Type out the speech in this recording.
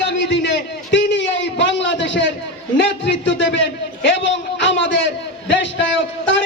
আগামী দিনে তিনি এই বাংলাদেশের নেতৃত্ব দেবেন এবং আমাদের দেশনায়ক।